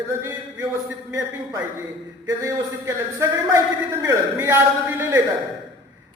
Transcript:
त्याचं जी व्यवस्थित मॅपिंग पाहिजे, त्याचं व्यवस्थित केलेलं सगळी माहिती तिथं मिळेल. मी अर्ज दिलेले आहेत.